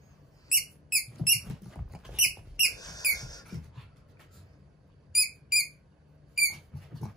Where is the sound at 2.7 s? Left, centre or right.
Centre.